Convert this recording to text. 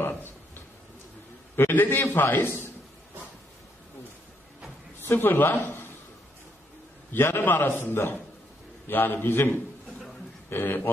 Vardır. Ödediği faiz sıfırla yarım arasında, yani bizim